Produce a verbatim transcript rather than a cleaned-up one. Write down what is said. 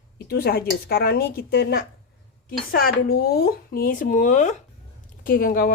Itu sahaja. Sekarang ni kita nak kisar dulu ni semua. Okey kawan-kawan.